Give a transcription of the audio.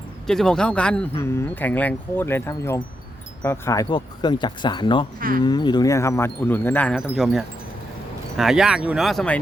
76 เท่ากันแข็งแรงโคตรเลยท่านผู้ชม ก็ขายพวกเครื่องจักสานเนาะ ค่ะ อยู่ตรงเนี้ยครับมาอุดหนุนกันได้นะครับท่านผู้ชมเนี่ย หายากอยู่เนาะสมัย